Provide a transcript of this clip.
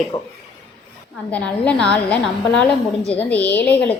அந்த நல்ல நாளில் நம்மளால் முடிஞ்சது அந்த ஏழைகளுக்கு.